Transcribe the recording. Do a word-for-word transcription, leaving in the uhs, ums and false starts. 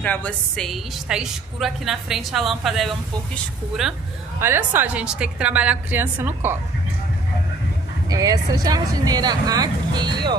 Pra vocês, tá escuro aqui na frente, a lâmpada é um pouco escura. Olha só, gente, tem que trabalhar com criança no colo. Essa jardineira aqui, ó.